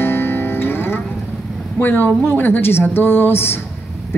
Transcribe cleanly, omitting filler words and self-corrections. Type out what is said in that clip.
Bueno, muy buenas noches a todos.